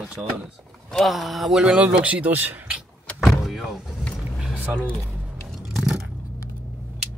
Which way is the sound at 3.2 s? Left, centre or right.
Centre.